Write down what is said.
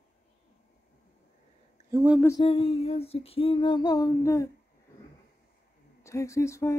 And representing as the kingdom of the Texas.